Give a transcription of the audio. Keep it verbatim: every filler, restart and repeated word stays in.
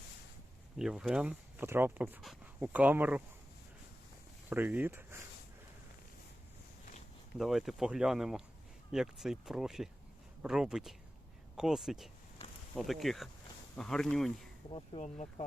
Євген потрапив у камеру. Привіт. Давайте поглянемо, як цей профі робить, косить отаких гарнюнь. Профі он на.